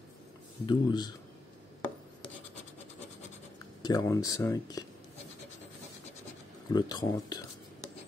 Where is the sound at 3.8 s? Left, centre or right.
Centre.